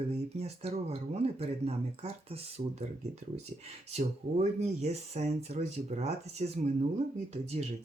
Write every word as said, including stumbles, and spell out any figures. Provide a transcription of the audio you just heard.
Липня, старого руни, перед нами карта судороги, друзі. Сьогодні є сенс розібратися з минулим, і тоді життя.